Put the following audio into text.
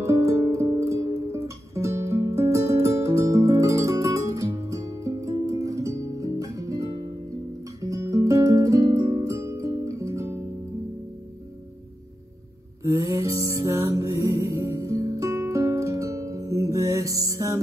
Bésame, bésame.